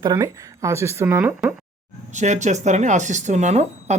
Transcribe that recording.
ఆశిస్తున్నాను. షేర్ చేస్తారని ఆశిస్తున్నాను.